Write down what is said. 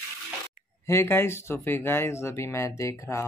Hey guys, तो फिर guys अभी मैं देख रहा।